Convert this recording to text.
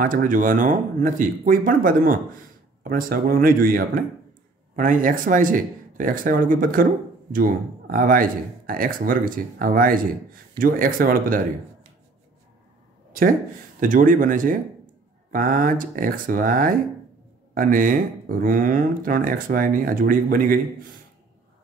આપણે જોવાનો નથી. કોઈ પણ પદમાં આપણે સહગુણક નહીં જોઈએ આપણે. પણ અહીં એક્સ વાય છે, તો એક્સ વાય વાળું કોઈ પદ ખરું? જુઓ, આ વાય છે, આ એક્સ વર્ગ છે, આ વાય છે. જો એક્સ વાળું પદ આવ્યું છે, તો જોડી બને છે 5 એક્સ વાય અને ઋણ 3 એક્સ વાયની આ જોડી એક બની ગઈ.